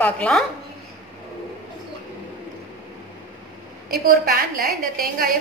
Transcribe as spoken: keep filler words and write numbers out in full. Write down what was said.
பார்க்கலாம். இப்போ ஒரு பேன்ல இந்த தேங்காயை